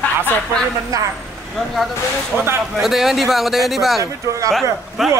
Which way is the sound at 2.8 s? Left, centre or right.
Centre.